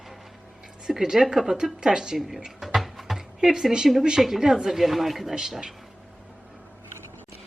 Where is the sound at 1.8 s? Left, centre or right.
Centre.